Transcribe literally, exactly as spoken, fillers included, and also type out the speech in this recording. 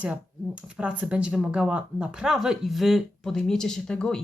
W pracy będzie wymagała naprawy i wy podejmiecie się tego.